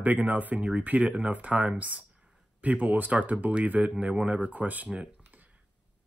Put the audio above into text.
Big enough and you repeat it enough times, people will start to believe it and they won't ever question it.